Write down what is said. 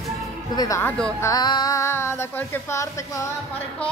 Dove vado? Ah, da qualche parte qua a fare